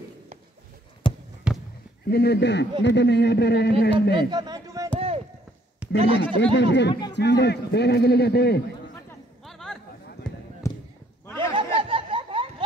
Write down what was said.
ये नड्डा नड्डा नहीं यहाँ पर में बढ़िया, एक बार फिर नीरज बॉल आगे ले जाते हुए।